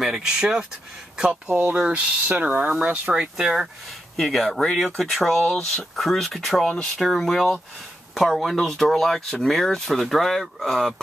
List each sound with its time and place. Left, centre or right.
0.0 s speech: centre
1.3 s speech: right; by 5.4 s centre
5.4 s speech: centre
5.8 s speech: centre